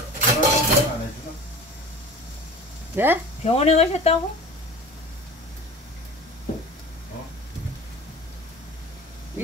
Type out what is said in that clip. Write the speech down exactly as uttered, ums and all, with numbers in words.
전화 안 해주나? 네? 병원에 가셨다고? 어?